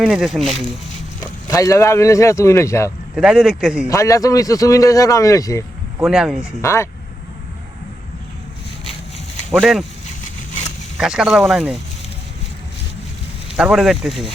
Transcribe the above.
নিতেছেন নাকি? ফাইলাবে আমি নিয়েছি না তুমি নিয়েছ? তো তাই তো দেখতেছি। ফাইলা তুমি নিয়েছ না আমি নিয়েছি? কোনে আমি নিছি? হ্যাঁ। ওঠেন, ঘাস কাটা যাবো না এনে, তারপরে কাটতেছি।